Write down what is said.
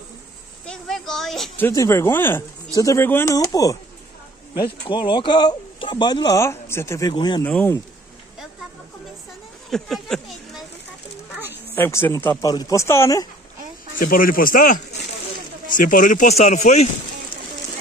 Tenho vergonha. Você tem vergonha? Você tem vergonha não, pô. Mas coloca o trabalho lá. Você tem vergonha não. Eu tava começando a ter engajamento, mas não tá tendo mais. É porque você não parou de postar, né? É, você parou de postar? Você parou de postar, não foi? É.